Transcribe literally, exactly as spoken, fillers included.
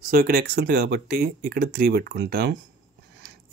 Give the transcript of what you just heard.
So ఇక్కడ X ఉంది కాబట్టి ఇక్కడ త్రీ పెట్టుకుంటాం.